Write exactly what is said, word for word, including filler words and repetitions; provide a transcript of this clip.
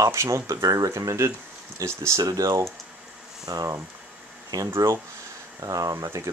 Optional, but very recommended, is the Citadel um, hand drill. Um, I think